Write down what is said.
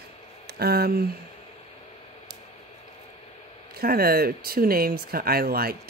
Kind of two names I liked.